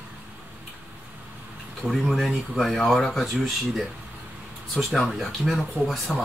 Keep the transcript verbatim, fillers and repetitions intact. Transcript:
鶏胸肉が柔らかジューシーで、そしてあの焼き目の香ばしさも。